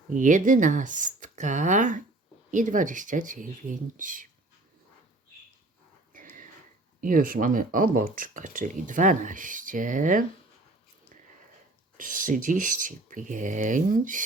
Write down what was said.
Jedenastka i 29. Już mamy oboczka, czyli 12, 35.